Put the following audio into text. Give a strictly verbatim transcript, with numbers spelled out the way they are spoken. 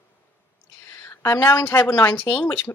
I'm now in table nineteen, which